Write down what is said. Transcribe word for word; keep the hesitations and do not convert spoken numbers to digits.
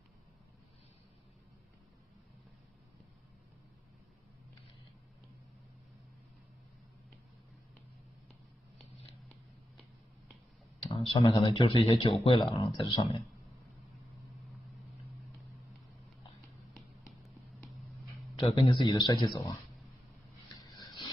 啊，上面可能就是一些酒柜了啊，在这上面。这根据自己的设计走啊。